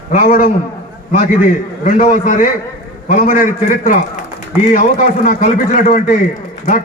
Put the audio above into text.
రావడం నాకు ఇది రెండవసారి. పలమనేరు చరిత్ర. ఈ అవకాశం నాకు కల్పించినటువంటి డాక్టర్.